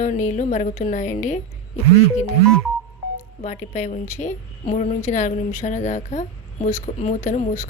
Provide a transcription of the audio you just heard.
నీళ్ళు మరుగుతున్నాయండి. ఇప్పుడు ఈ గిన్నెను వాటిపై ఉంచి 3 నుంచి 4 నిమిషాల దాకా మూతను.